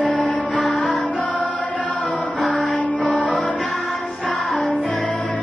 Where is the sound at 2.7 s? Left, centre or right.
Left.